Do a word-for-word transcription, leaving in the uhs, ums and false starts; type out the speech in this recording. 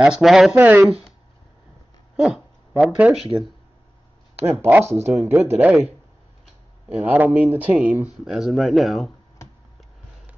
Basketball Hall of Fame. Huh. Robert Parish again. Man, Boston's doing good today. And I don't mean the team, as in right now.